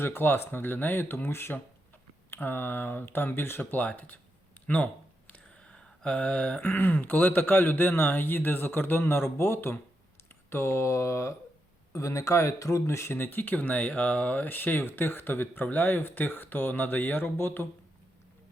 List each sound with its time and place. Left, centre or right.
0.0 s speech: left
5.6 s a sound: centre
6.1 s speech: left
13.1 s speech: left